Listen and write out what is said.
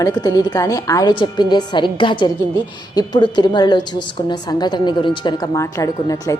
మనకు తెలియదు, కానీ ఆయన చెప్పిందే సరిగ్గా జరిగింది. ఇప్పుడు తిరుమలలో చూసుకున్న సంఘటన గురించి కనుక మాట్లాడుకున్నట్లయితే.